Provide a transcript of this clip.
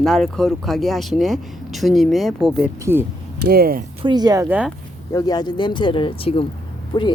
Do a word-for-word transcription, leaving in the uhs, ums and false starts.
날 거룩하게 하시네 주님의 보배 피. 예, 프리지아가 여기 아주 냄새를 지금 뿌리.